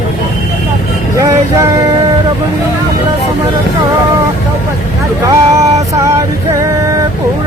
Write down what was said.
जय जय रघुवीर समर्थ. तुका सारिखे.